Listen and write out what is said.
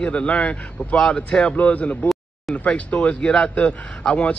Here to learn before all the tabloids and the bull and the fake stories get out there. I want